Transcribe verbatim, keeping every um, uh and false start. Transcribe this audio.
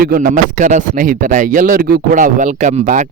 ಎಲ್ಲರಿಗೂ ನಮಸ್ಕಾರ ಸ್ನೇಹಿತರೆ, ಎಲ್ಲರಿಗೂ ಕೂಡ welcome back.